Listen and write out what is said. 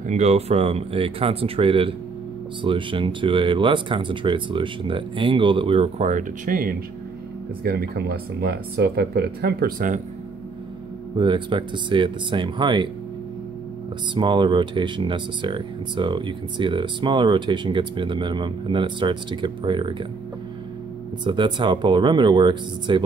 And go from a concentrated solution to a less concentrated solution, that angle that we were required to change is going to become less and less. So if I put a 10%, we would expect to see at the same height a smaller rotation necessary. And so you can see that a smaller rotation gets me to the minimum, and then it starts to get brighter again. And so that's how a polarimeter works. It's able